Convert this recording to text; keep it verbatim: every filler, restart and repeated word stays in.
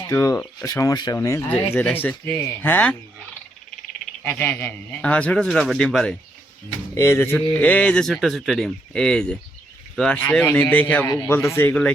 একটু সমস্যা উনি যে- যেটা আসছে। হ্যাঁ হ্যাঁ, ছোট ছোট ডিম পারে। এই যে ছোট্ট, এই যে ছোট্ট ছোট্ট ডিম, এই যে। তো আসছে উনি দেখে বলতেছে এগুলো।